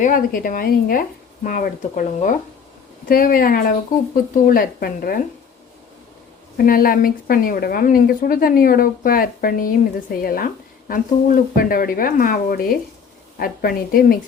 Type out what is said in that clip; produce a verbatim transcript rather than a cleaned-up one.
அதுக்கேற்ற மாதிரி நீங்கள் மாவு எடுத்துக்கொள்ளுங்க. தேவையான அளவுக்கு உப்பு தூள் ஆட் பண்ணுறேன். இப்போ நல்லா மிக்ஸ் பண்ணி விடுவோம். நீங்கள் சுடு தண்ணியோட உப்பை ஆட் பண்ணியும் இது செய்யலாம். நான் தூள் உப்புன்ற வடிவை மாவோடையே ஆட் பண்ணிவிட்டு மிக்ஸ்.